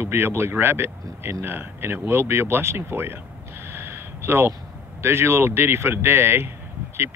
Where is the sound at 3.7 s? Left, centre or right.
Right.